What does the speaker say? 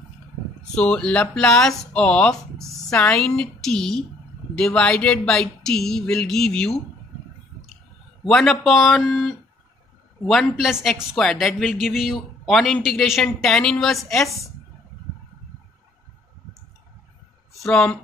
So Laplace of sine t divided by t will give you 1 upon 1 plus x square. That will give you on integration tan inverse s from